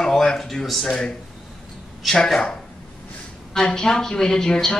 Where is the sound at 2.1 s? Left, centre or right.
Centre.